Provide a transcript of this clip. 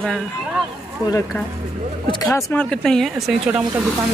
हो रखा है। कुछ खास मार्केट नहीं है, ऐसे ही छोटा मोटा दुकान।